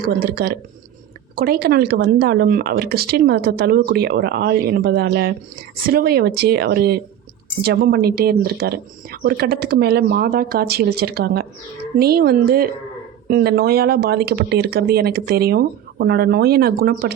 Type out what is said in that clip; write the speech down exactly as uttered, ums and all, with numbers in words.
வந்திருக்காரு. கொடைக்கானலுக்கு வந்தாலும் அவர் கிறிஸ்டின் மதத்தை தழுவக்கூடிய ஒரு ஆள் என்பதால் சிலுவையை வச்சு அவர் ஜெபம் பண்ணிகிட்டே இருந்திருக்காரு. ஒரு கட்டத்துக்கு மேலே மாதா காட்சி அளிச்சிருக்காங்க. நீ வந்து இந்த நோயால் பாதிக்கப்பட்டு இருக்கிறது எனக்கு தெரியும், உன்னோட நோயை நான் குணப்படுத்த.